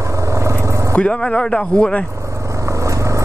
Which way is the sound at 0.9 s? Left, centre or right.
Centre.